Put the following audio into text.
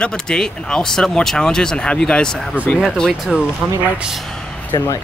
Set up a date and I'll set up more challenges and have you guys have a rematch. So we have to wait till how many likes? 10 likes.